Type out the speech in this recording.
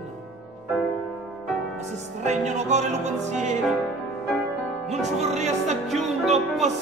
Ma se stregnono 'o core e lu pensiero, nun ce vorria sta cchiù 'ncopp'a.